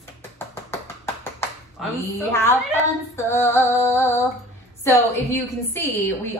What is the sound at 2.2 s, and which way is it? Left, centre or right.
Music, centre.